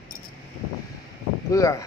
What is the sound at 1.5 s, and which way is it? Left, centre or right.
Speech, centre.